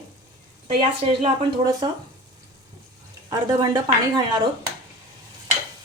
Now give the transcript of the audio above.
तर या स्टेजला आपण थोडंसं अर्ध भांडं पाणी घालणार आहोत.